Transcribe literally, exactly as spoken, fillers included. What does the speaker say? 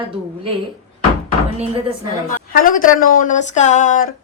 धुले पण निघतच नाही. हॅलो मित्रांनो, नमस्कार.